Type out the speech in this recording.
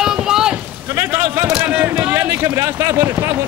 Kom venstre, spar på det, det er ikke kan med der. Spar på det, spar på det.